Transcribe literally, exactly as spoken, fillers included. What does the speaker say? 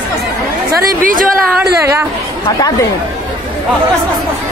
Sir ये बीच वाला हट जाएगा, हटा दे।